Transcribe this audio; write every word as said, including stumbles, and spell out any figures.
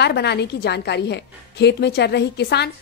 बनाने की जानकारी है। खेत में चर रही किसान।